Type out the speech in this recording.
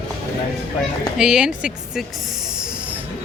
ఏంటి 6 6.